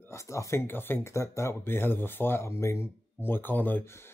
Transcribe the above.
I think that would be a hell of a fight. I mean, Moicano,